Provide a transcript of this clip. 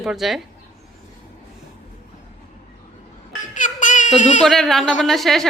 পর্যায়ে তো দুপুরের রান্না বান্না শেষ।